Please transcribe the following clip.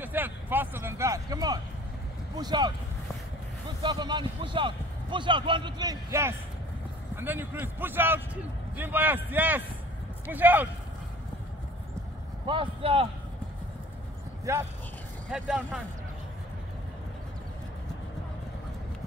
Yourself faster than that. Come on. Push out. Good stuff, Amani. Push out. Push out. 1, 2, 3. Yes. And then you cruise. Push out. Jimbo, yes. Yes. Push out. Faster. Yep. Head down, hand.